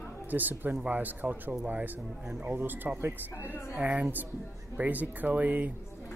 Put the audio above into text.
Discipline-wise, cultural-wise, and all those topics. And basically,